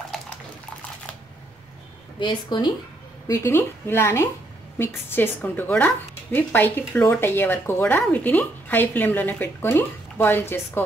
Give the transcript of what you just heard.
వేసుకొని వీటిని ఇలానే మిక్స్ చేసుకుంటూ కూడా ఇవి పైకి ఫ్లోట్ అయ్యే వరకు కూడా వీటిని హై ఫ్లేమ్లోనే పెట్టుకొని బాయిల్ చేసుకోవాలి.